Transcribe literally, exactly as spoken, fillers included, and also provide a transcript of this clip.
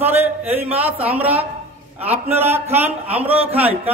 এই মাছ আমরা আপনারা খান, আমরাও খাই।